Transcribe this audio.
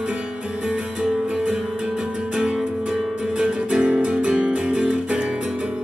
(no speech)